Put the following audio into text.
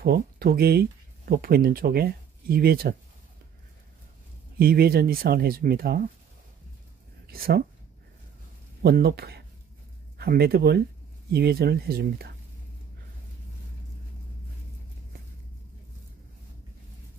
두 개의 로프 있는 쪽에 2회전 이상을 해줍니다. 여기서 one rope에 한 매듭을 2회전을 해줍니다.